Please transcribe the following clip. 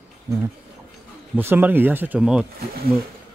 무슨 말인지 이해하셨죠?